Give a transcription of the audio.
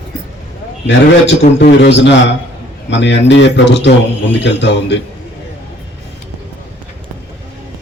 నెరవేర్చుకుంటూ ఈ రోజున మన ఎన్డీఏ ప్రభుత్వం ముందుకెళ్తా ఉంది.